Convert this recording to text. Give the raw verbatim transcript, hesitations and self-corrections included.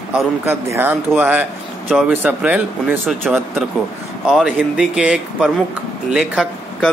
और उनका देहांत हुआ है चौबीस अप्रैल उन्नीस सौ चौहत्तर को। और हिंदी के एक प्रमुख लेखक।